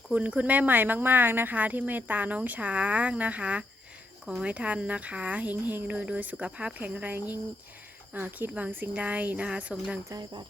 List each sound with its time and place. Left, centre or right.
0.1 s speech: right